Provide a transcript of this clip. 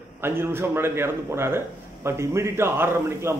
5 நிமிஷம் முன்னாடி இறந்து போனார். பட் இமீடியட்டாக 6:30 மணிக்கெலாம்.